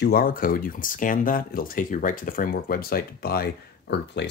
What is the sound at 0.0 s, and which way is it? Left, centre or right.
Speech, left.